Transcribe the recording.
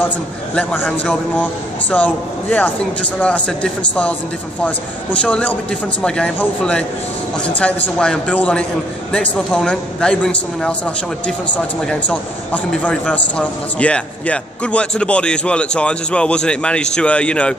And let my hands go a bit more. So yeah, I think just like I said, different styles in different fights will show a little bit different to my game. Hopefully I can take this away and build on it, and next opponent, they bring something else and I show a different side to my game, so I can be very versatile. That's Yeah. Good work to the body as well at times as well, wasn't it? Managed to, you know,